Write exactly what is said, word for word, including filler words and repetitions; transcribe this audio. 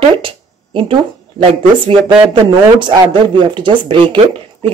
It into like this. We have, where the nodes are there, we have to just break it. We